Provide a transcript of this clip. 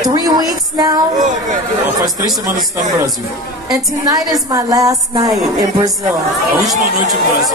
3 weeks now. Ela faz 3 semanas que está no Brasil. And tonight is my last night in Brazil. A última noite no Brasil.